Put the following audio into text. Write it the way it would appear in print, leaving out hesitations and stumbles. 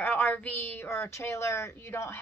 RV or a trailer, you don't